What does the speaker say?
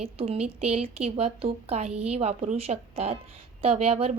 तुम्ही तेल किंवा तूप काहीही वापरू शकतात. तव्यावर.